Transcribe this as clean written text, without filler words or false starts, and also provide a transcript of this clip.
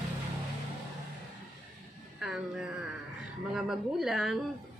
Ang mga magulang.